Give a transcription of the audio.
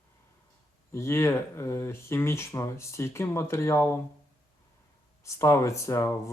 Є хімічно стійким матеріалом, ставиться в